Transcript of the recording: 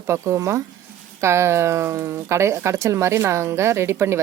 பக்குவமாக கடைச்சல் மாதிரி நாங்கள் ரெடி பண்ணி.